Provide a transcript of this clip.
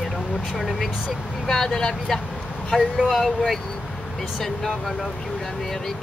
Quiero mucho le Mexique, viva de la vida. Hello Hawaii, peace and love, I love you l'Amérique.